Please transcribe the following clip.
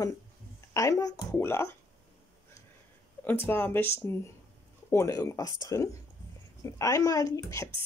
Einmal Cola. Und zwar am besten ohne irgendwas drin. Und einmal die Pepsi.